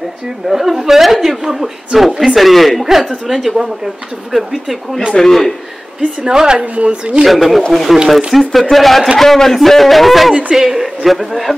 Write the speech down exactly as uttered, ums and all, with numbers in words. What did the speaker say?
You know. Umva, yagiye guha- So, Peace ari he? Mukanya tutu nanjye guhamagara tutuvuga bite ko. Peace ari he? Peace nawe ari mu nzu nyine. Sha, ndamukumbuye, my sister. Tell her to come and say hello. Iki? Yeah, but I have.